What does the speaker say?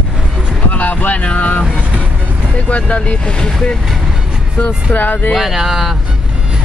Hola, buena. E guarda lì, perché qui sono strade. Buena.